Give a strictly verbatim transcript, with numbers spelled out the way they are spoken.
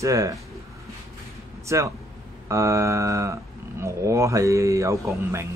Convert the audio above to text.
即係即係誒、呃，我係有共鳴。